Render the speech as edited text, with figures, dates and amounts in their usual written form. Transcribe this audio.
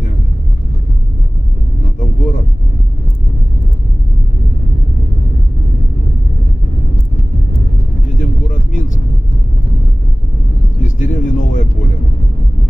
Надо в город. Едем в город Минск. Из деревни Новое Поле.